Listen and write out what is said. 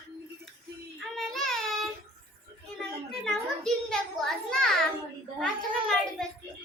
ಆಮೇಲೆ ಏನಾಗುತ್ತೆ, ನಾವು ತಿನ್ಬೇಕು. ಅದನ್ನ ಆ ಥರ ಮಾಡಬೇಕು.